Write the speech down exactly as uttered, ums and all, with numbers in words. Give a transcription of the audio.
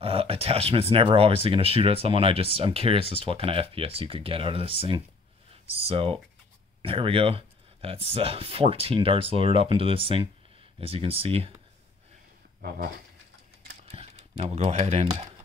Uh, attachment's never obviously gonna shoot at someone. I just, I'm curious as to what kind of F P S you could get out of this thing. So there we go. That's, uh, fourteen darts loaded up into this thing, as you can see. Uh, now we'll go ahead and